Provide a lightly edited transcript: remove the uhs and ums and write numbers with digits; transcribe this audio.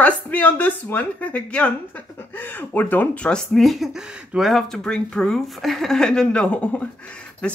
Trust me on this one again, or don't trust me. Do I have to bring proof? I don't know. This